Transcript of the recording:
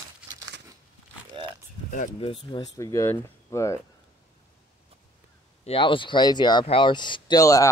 That goose must be good, but yeah, it was crazy. Our power's still out.